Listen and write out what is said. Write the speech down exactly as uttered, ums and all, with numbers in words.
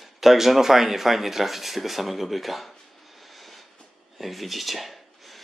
Także no fajnie, fajnie trafić z tego samego byka. Jak widzicie.